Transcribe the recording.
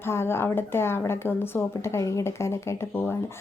ഭാഗം അവിടെയൊക്കെ ഒന്ന് സോപ്പിട്ട് കഴുകിയെടുക്കാനൊക്കെ ആയിട്ട് പോവുകയാണ്.